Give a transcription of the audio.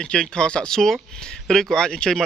អញ្ជើញខលសាកសួរឬក៏អាចអញ្ជើញមក។